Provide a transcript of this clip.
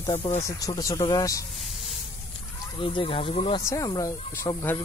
তারপর আছে ছোট ছোট ঘাস। এই যে ঘাসগুলো আছে, আমরা সব ঘাস।